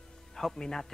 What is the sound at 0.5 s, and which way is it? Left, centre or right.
Speech, centre.